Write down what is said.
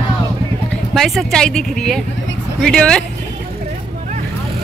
भाई सच्चाई दिख रही है वीडियो में।